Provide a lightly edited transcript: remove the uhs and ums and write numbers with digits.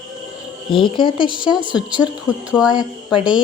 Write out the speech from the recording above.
ഏകാദശ ശുചിർഭൂത്വാ യഃ.